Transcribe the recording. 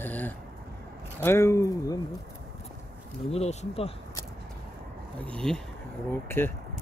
아유, 이건 뭐 너무 좋습니다. 여기 이렇게.